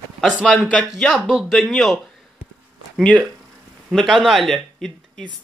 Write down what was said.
А с вами, как я, был Данил на канале. И